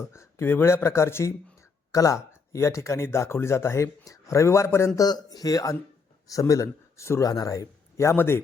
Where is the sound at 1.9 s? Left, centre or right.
Left.